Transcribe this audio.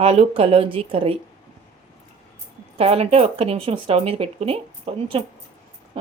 ఆలు కలోంజీ కర్రీ కావాలంటే ఒక్క నిమిషం స్టవ్ మీద పెట్టుకుని కొంచెం.